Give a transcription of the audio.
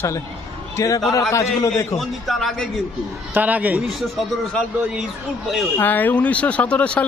সালে টেরাকোটার কাজগুলো দেখো। মন্দির তার আগে কিন্তু, তার আগে 1917 সাল তো এই স্কুল। হ্যাঁ, 1917 সালে।